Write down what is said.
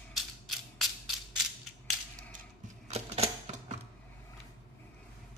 (no speech)